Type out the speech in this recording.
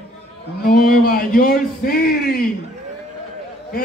Nueva York City.